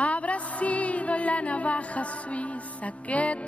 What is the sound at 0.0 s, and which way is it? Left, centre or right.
Music, left.